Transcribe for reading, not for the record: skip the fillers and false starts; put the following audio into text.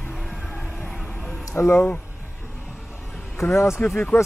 Hello. Can I ask you a few questions?